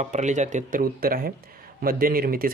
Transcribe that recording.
वापरले जाते? तर उत्तर आहे मद्य निर्मितीसाठी.